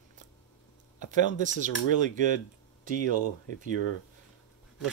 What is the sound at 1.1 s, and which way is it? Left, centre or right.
Speech, centre.